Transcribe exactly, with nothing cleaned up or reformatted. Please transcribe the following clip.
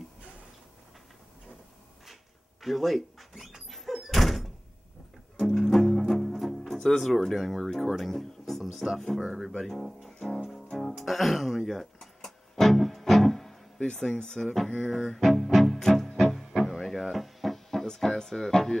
You're late. So this is what we're doing. We're recording some stuff for everybody. We got these things set up here. And we got this guy set up here.